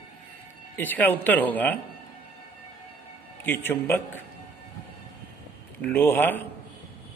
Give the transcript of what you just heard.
इसका उत्तर होगा कि चुंबक, लोहा।